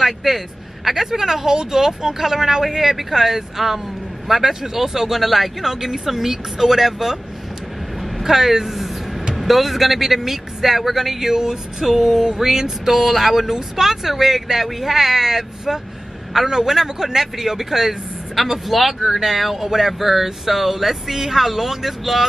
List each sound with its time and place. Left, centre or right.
0.0 s speech: centre
8.0 s vehicle: centre
9.3 s speech: centre
12.9 s speech: centre